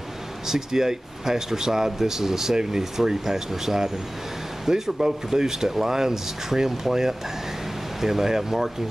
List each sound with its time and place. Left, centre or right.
0.5 s speech: centre